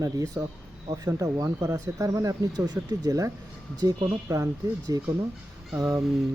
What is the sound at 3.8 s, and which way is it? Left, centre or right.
Speech, right.